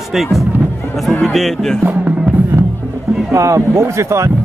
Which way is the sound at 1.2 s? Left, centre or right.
Centre.